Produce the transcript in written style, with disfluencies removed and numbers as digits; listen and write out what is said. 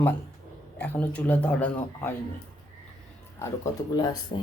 এখনও চুলা ধরানো হয়নি, আরও কতগুলো আছে।